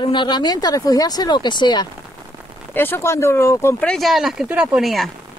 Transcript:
Una herramienta, refugiarse, lo que sea. Eso cuando lo compré ya en la escritura ponía.